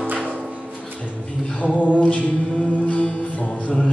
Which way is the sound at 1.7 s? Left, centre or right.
Left.